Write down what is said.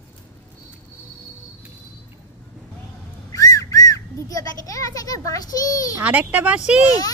দ্বিতীয় প্যাকেটে আছে একটা বাঁশি। আর একটা বাঁশি।